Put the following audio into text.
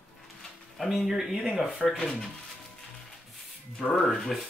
I mean, you're eating a frickin' bird with